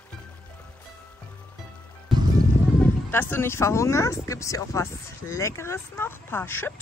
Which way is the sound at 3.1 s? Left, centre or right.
Centre.